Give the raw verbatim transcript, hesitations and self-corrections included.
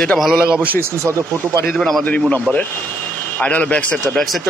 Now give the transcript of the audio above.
এটা ভালো লাগে অবশ্যই স্ক্রিনশটে ফটো পাঠিয়ে দেবেন আমাদের ইমো নাম্বারে। আর এটা হলো ব্যাক সাইডটা, ব্যাক সাইডটা।